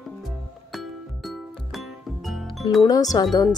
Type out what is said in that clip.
ଲୁଣ ସ୍ୱାଦ।